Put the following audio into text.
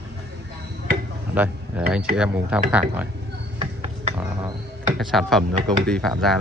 Đây, để anh chị em cùng tham khảo này. Các cái sản phẩm do công ty Phạm Gia.